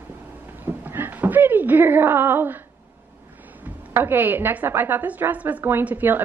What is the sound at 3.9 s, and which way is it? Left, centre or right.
A woman's voice, right.